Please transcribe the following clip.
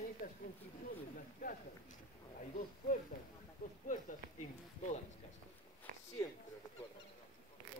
Estas construcciones, las casas, hay dos puertas en todas las casas. Siempre recuerda.